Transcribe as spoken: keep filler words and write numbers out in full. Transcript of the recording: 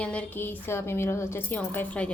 అందరికీ. సో మేము ఈరోజు వచ్చేసి వంకాయ ఫ్రై.